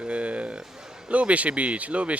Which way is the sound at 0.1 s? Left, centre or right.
Right.